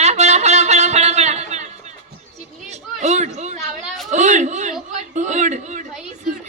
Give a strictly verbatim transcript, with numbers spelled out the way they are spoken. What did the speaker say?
पळा पळा पळा पळा पळा. चिमणी उड. उड. उड. उड. म्हैस.